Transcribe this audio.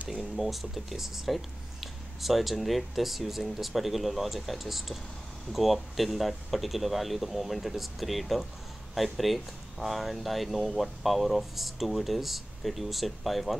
In most of the cases, right? So I generate this using this particular logic. I just go up till that particular value. The moment it is greater, I break, and I know what power of 2 it is, reduce it by 1.